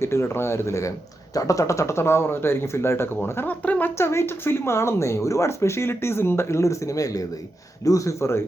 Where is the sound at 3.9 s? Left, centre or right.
Left.